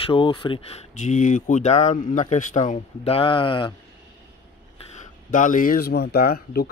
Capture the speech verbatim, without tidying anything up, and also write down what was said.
Enxofre, de cuidar na questão da da lesma, tá? Do